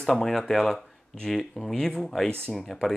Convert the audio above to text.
Tamanho da tela de um Evo, aí sim é parecido.